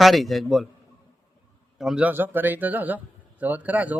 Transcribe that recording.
હારી જાય બોલ. આમ જો જો કરે ઈ તો જો જો જો ખરા જો.